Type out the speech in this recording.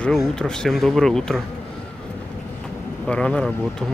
Уже утро, всем доброе утро. Пора на работу.